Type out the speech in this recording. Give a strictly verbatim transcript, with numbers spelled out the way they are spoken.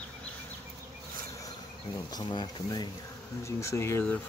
They don't come after me. As you can see here, they're